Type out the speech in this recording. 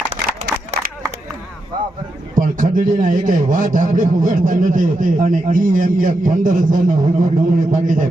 પણ ખડડીના એકેય વાત આપણી ઉઘડતા નથી અને ઈ એમ કે 1500 નો વીઘો ડુંગળી પાકી જાય.